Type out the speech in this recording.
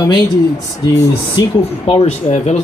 Man de 5 power,